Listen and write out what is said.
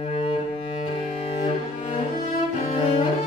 (no speech)